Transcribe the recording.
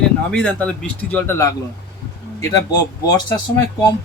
নামিয়ে দেন তাহলে বৃষ্টির জলটা লাগলো না। এটা বর্ষার সময় কম।